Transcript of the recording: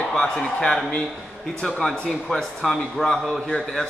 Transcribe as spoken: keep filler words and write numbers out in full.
Kickboxing Academy. He took on Team Quest Tommy Grajo here at the F.